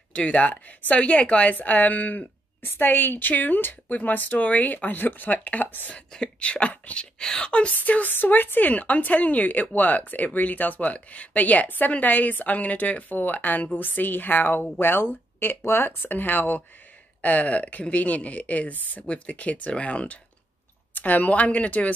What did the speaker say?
do that. So yeah, guys, stay tuned with my story. I look like absolute trash. I'm still sweating. I'm telling you, it works. It really does work. But yeah, 7 days I'm going to do it for, and we'll see how well it works and how convenient it is with the kids around. What I'm going to do as